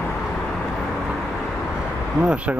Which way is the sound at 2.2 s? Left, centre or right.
Centre.